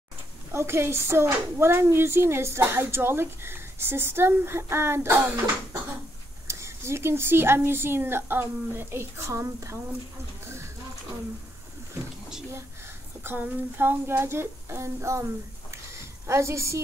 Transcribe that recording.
Okay, so what I'm using is the hydraulic system, and as you can see, I'm using a compound, a compound gadget, and as you see,